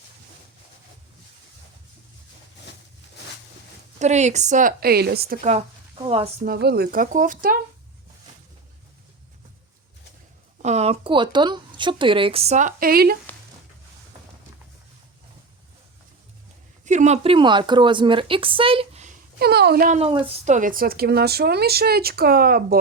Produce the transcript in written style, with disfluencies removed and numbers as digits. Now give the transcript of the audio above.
3XL, ось така класна велика кофта. Cotton 4XL. Фірма Primark, розмір XL. І ми оглянули 100% нашого мішечка.